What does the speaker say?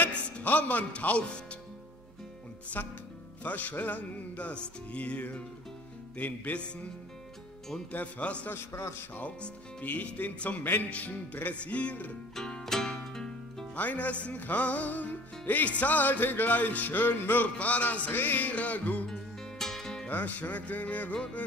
Jetzt haben wir'n tauft. Und zack, verschlang das Tier den Bissen. Und der Förster sprach, schaust, wie ich den zum Menschen dressier. Mein Essen kam, ich zahlte gleich, schön mürb war das Rehrer gut. Das schmeckte mir gut.